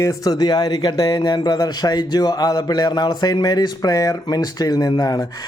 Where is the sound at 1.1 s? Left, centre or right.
Left.